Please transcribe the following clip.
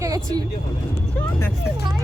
গেছি।